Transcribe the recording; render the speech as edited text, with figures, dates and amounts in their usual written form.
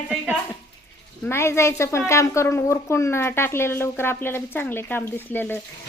नाही जायचं, पण काम करून उरकून टाकलेलं लवकर आपल्याला बी चांगले काम दिसलेलं.